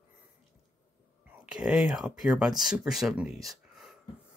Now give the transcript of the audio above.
Okay, up here by the Super 70s.